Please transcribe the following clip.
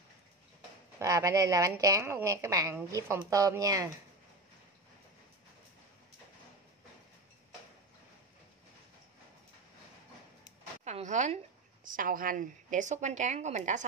Và bên đây là bánh tráng luôn nha các bạn, với phồng tôm nha. Phần hến xào hành để xúc bánh tráng của mình đã xong.